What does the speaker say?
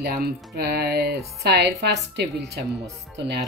দিলাম প্রায় 4-5 টেবিল চামচ তনে।